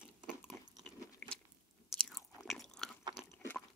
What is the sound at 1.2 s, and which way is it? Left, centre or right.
Biting, left.